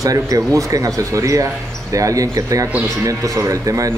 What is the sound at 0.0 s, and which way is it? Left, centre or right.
Speech, right.